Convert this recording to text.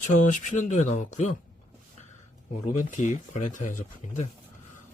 2017년도에 나왔고요. 로맨틱 발렌타인 작품인데.